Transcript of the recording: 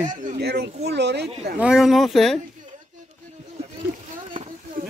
Quiero un culo ahorita. No, yo no sé.